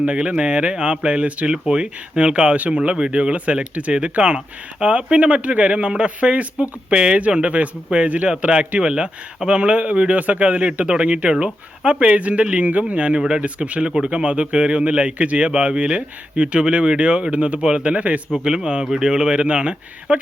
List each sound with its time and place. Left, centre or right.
0.0 s a man's voice: right
8.8 s a man's voice: right
13.1 s speech: right
13.4 s a man's voice: right
18.4 s speech: right